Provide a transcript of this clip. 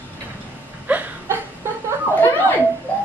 Come on.